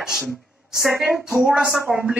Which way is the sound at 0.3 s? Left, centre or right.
Centre.